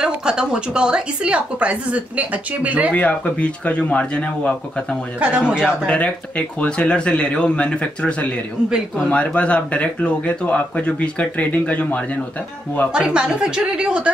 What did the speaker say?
वो खत्म हो चुका होता है, इसलिए आपको प्राइसेस इतने अच्छे मिल रहे हैं। जो भी आपका बीच का जो मार्जिन है वो आपको खत्म हो जाता है, क्योंकि आप डायरेक्ट एक होलसेलर से ले रहे हो, मैन्युफैक्चरर से ले रहे हो। बिल्कुल। तो हमारे पास आप डायरेक्ट लोगे तो आपका जो बीच का ट्रेडिंग का जो मार्जिन होता है वो आपका, और एक मैन्युफैक्चरर होता है।